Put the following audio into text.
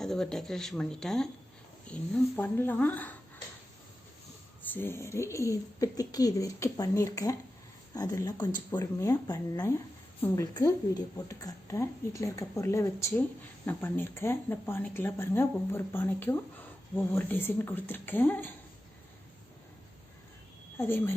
அது ஒரு டெக்கரேஷன் பண்ணிட்டேன். இன்னும் பண்ணலாம். சரி, இப்போதைக்கு இது வரைக்கும் பண்ணியிருக்கேன். அதெல்லாம் கொஞ்சம் பொறுமையாக பண்ணேன். உங்களுக்கு வீடியோ போட்டு காட்டுறேன். வீட்டில் இருக்க பொருளை வச்சு நான் பண்ணியிருக்கேன். இந்த பானைக்கெல்லாம் பாருங்கள், ஒவ்வொரு பானைக்கும் ஒவ்வொரு டிசைன் கொடுத்துருக்கேன். அதே மாதிரி.